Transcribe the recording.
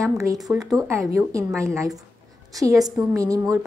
Am grateful to have you in my life. Cheers to many more.